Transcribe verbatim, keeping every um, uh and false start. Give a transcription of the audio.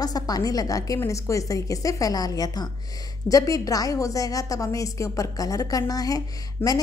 सा पानी लगा के मैंने इसको इस तरीके से फैला लिया था। जब ये ड्राई हो जाएगा तब हमें इसके ऊपर कलर करना है। मैंने।